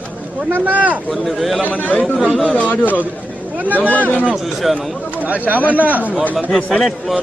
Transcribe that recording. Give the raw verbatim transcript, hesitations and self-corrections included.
కొన్ని వేల మంది లోపల ఉన్నారు. చూశాను. వాళ్ళంతా ఫస్ట్ ఫ్లోర్.